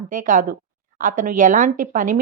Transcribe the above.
అంతేకాదు, అతను ఎలాంటి పని.